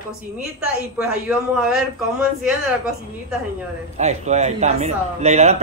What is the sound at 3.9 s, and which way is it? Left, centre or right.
A man's voice, right.